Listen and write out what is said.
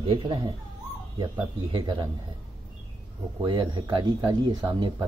देख रहे हैं, यह पपीहे का रंग है। वो कोयल है काली काली है सामने।